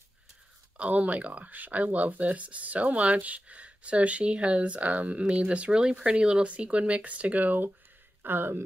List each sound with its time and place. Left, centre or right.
0.7 s speech: right
8.2 s speech: right